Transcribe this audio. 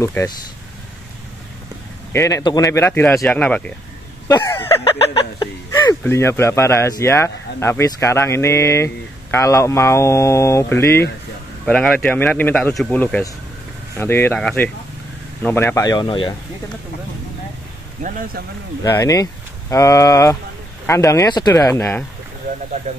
Guys. Oke, nek tukune pira dirahasiakan apa ya? Belinya berapa rahasia, tapi sekarang ini kalau mau beli barangkali dia minat ini minta 70, guys. Nanti tak kasih nomornya Pak Yono ya. Nah, ini kandangnya sederhana.